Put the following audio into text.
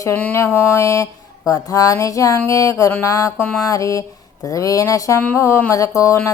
शून्य होय. कथा निजांगे करुणा कुमारी, तुझविन शंभो मज कोण.